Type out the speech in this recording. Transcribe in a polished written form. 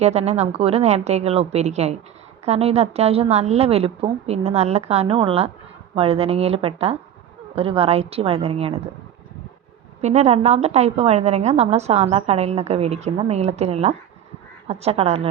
തന്നെ നമുക്ക് ഒരു നേരത്തേക്കുള്ള ഉപ്പേരിക്കായി. കാരണം ഇത് അത്യാവശ്യം നല്ല വലുപ്പവും പിന്നെ നല്ല കനമുള്ള വഴുതനങ്ങയിൽ പെട്ട ഒരു വെറൈറ്റി വഴുതനങ്ങയാണിത്. പിന്നെ രണ്ടാമത്തെ ടൈപ്പ് വഴുതനങ്ങ നമ്മൾ സാധാ കടയിൽ നിന്നൊക്കെ മേടിക്കുന്ന നീളത്തിലുള്ള പച്ച കളറിലുള്ള.